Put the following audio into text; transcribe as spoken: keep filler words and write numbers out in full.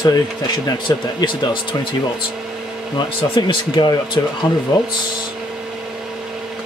That should now accept that. Yes, it does, twenty-two volts. Right, so I think this can go up to a hundred volts.